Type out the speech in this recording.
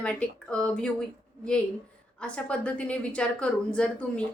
View येईल अशा पद्धतीने विचार करून जर तुम्ही.